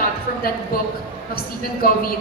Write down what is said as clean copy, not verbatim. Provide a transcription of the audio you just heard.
From that book of Stephen Covey.